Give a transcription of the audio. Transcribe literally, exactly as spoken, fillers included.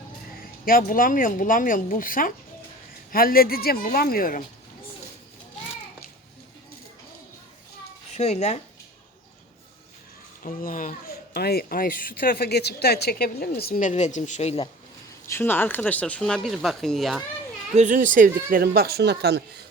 Ya bulamıyorum, bulamıyorum. Bulsam halledeceğim, bulamıyorum. Şöyle. Allah. Ay ay, şu tarafa geçip daha çekebilir misin Merveciğim şöyle? Şuna arkadaşlar, şuna bir bakın ya. Gözünü sevdiklerim, bak şuna tanı.